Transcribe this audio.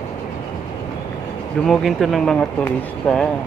Dumugin to ng mga turista.